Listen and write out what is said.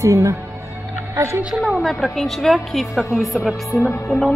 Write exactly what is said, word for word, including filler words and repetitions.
Piscina. A gente não, né? Pra quem estiver aqui, fica com vista pra piscina, porque não.